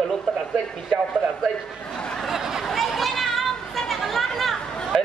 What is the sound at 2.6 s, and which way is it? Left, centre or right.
Chatter, centre.